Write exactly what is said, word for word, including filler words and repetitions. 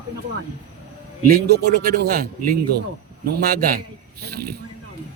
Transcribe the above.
Linggo ko lo kinuha, linggo. Nung maga.